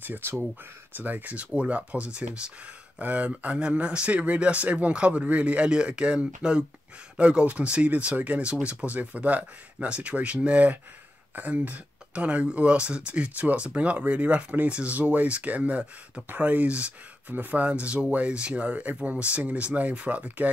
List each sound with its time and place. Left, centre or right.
0.0 s speech: right